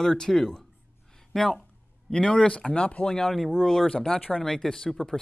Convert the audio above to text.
Another 2. Now, you notice I'm not pulling out any rulers. I'm not trying to make this super